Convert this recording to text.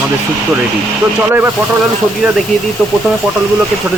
আমাদের শুক্তো রেডি। তো চলো এবার পটল আলু সবজিটা দেখিয়ে দিই। তো প্রথমে পটলগুলোকে ছোটো।